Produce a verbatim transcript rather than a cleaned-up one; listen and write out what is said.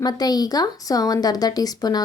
ಮತ್ತು ಈಗ ಸೊ ಒಂದು ಅರ್ಧ ಟೀ ಸ್ಪೂನ್.